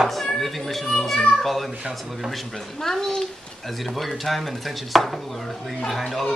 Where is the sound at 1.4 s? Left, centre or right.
Centre.